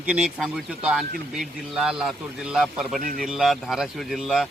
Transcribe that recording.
आणखीन एक सांगू इच्छितो, आणखीन बीड जिल्हा, लातूर जिल्हा, परभणी जिल्हा, धाराशिव जिल्हा.